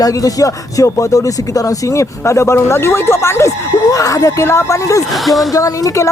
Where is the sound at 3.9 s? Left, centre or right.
Left.